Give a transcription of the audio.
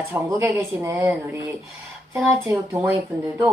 전국에 계시는 우리 생활체육 동호인 분들도